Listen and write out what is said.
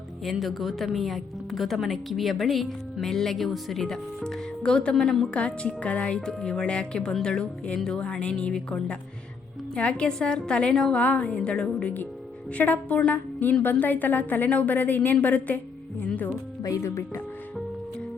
ಎಂದು ಗೌತಮನ ಕಿವಿಯ ಬಳಿ ಮೆಲ್ಲಗೆ ಉಸುರಿದ. ಗೌತಮನ ಮುಖ ಚಿಕ್ಕದಾಯಿತು. ಇವಳ್ಯಾಕೆ ಬಂದಳು ಎಂದು ಹಣೆ ನೀವಿಕೊಂಡ. ಯಾಕೆ ಸರ್, ತಲೆನೋವಾ ಎಂದಳು ಹುಡುಗಿ. ಶಡಪ್ ಪೂರ್ಣ, ನೀನು ಬಂದಾಯ್ತಲ್ಲ, ತಲೆನೋವು ಬರದೆ ಇನ್ನೇನು ಬರುತ್ತೆ ಎಂದು ಬೈದು ಬಿಟ್ಟ.